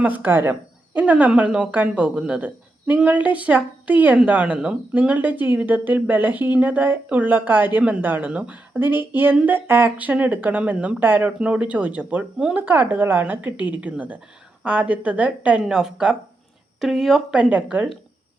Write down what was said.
നമസ്കാരം. ഇന്ന് നമ്മൾ നോക്കാൻ പോകുന്നത് നിങ്ങളുടെ ശക്തി എന്താണെന്നും നിങ്ങളുടെ ജീവിതത്തിൽ ബലഹീനത ഉള്ള കാര്യം എന്താണെന്നും അതിന് എന്ത് ആക്ഷൻ എടുക്കണമെന്നും ടാരോട്ടിനോട് ചോദിച്ചപ്പോൾ മൂന്ന് കാർഡുകളാണ് കിട്ടിയിരിക്കുന്നത്. ആദ്യത്തത് 10 of Cup, 3 of Pentacle.